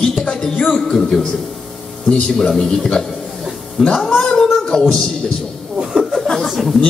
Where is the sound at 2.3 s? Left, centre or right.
Centre.